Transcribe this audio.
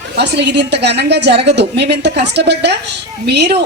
అసలు ఇది ఇంత ఘనంగా జరగదు. మేము ఇంత కష్టపడ్డా మీరు.